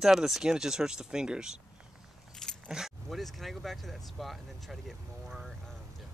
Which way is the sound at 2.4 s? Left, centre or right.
Centre.